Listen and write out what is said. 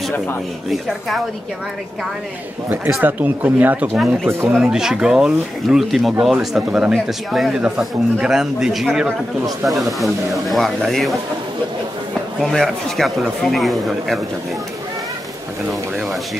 Cosa voglio dire. Cercavo di chiamare il cane. Beh, è stato un commiato comunque con 11 gol, l'ultimo gol è stato veramente splendido, ha fatto un grande giro, tutto lo stadio ad applaudirlo. Guarda, io come ha fischiato alla fine io ero già dentro, perché non voleva.